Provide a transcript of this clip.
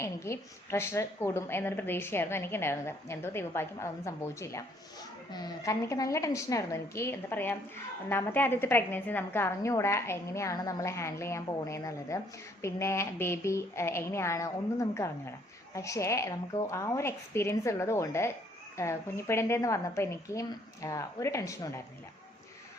എനിക്ക് പ്രഷർ കൂടും എന്നൊരു പ്രതീക്ഷയായിരുന്നു എനിക്കുണ്ടായിരുന്നത്. എന്തോ ദൈവഭാഗ്യം അതൊന്നും സംഭവിച്ചില്ല. കാരണം എനിക്ക് നല്ല ടെൻഷനായിരുന്നു. എനിക്ക് എന്താ പറയുക, ഒന്നാമത്തെ ആദ്യത്തെ പ്രഗ്നൻസി നമുക്ക് അറിഞ്ഞുകൂടാ എങ്ങനെയാണ് നമ്മൾ ഹാൻഡിൽ ചെയ്യാൻ പോകണേന്നുള്ളത്. പിന്നെ ബേബി എങ്ങനെയാണ് ഒന്നും നമുക്ക് അറിഞ്ഞുകൂടാ. പക്ഷേ നമുക്ക് ആ ഒരു എക്സ്പീരിയൻസ് ഉള്ളത് കൊണ്ട് കുഞ്ഞിപ്പെണ്ണിന്റെ എന്ന് വന്നപ്പോൾ എനിക്ക് ഒരു ടെൻഷനും ഉണ്ടായിരുന്നില്ല.